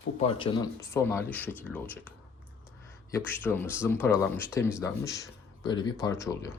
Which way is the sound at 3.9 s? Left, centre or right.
Centre.